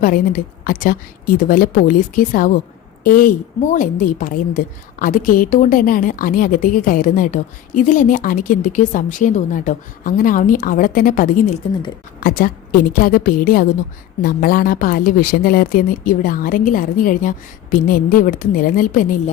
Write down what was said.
പറയുന്നുണ്ട്, അച്ഛാ ഇതുപോലെ പോലീസ് കേസാവോ? ഏയ് മോൾ എന്തേ ഈ പറയുന്നത്? അത് കേട്ടുകൊണ്ട് തന്നെയാണ് അനി അകത്തേക്ക് കയറുന്നത് കേട്ടോ. ഇതിൽ തന്നെ അനിക്ക് എന്തൊക്കെയോ സംശയം തോന്നുക കേട്ടോ. അങ്ങനെ അവനി അവിടെ തന്നെ പതുങ്ങി നിൽക്കുന്നുണ്ട്. അച്ഛാ എനിക്കാകെ പേടിയാകുന്നു. നമ്മളാണ് ആ പാലിൽ വിഷം കലർത്തിയെന്ന് ഇവിടെ ആരെങ്കിലും അറിഞ്ഞു കഴിഞ്ഞാൽ പിന്നെ എന്റെ ഇവിടുത്തെ നിലനിൽപ്പ് തന്നെ ഇല്ല.